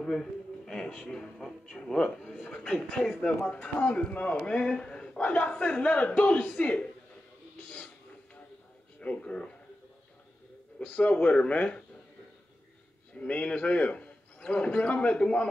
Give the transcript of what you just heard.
Man, she fucked you up. I can't taste that. My tongue is numb, man. Why y'all sit and let her do this shit? It's your girl. What's up with her, man? She mean as hell. Man, I met Dewana.